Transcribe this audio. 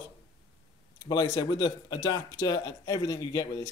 But like I said, with the adapter and everything you get with this